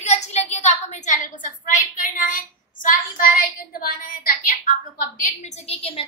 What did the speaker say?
Video अच्छी लगी है तो आपको मेरे चैनल को सब्सक्राइब करना है, साथ ही बेल आइकन दबाना है ताकि आप लोग को अपडेट मिल सके कि मैं।